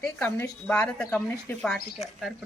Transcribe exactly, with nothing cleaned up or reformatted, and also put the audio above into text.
Communist భారత communist party తరపున.